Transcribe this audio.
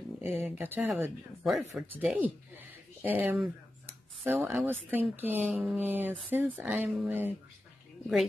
Got to have a word for today. So I was thinking, since I'm great.